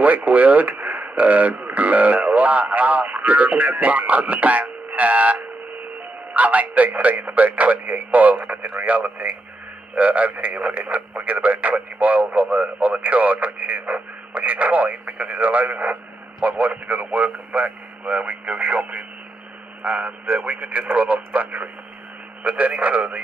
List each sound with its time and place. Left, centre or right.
0.0 s radio: right
6.3 s a man's voice: right